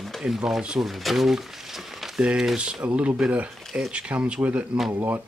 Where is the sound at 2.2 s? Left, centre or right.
Centre.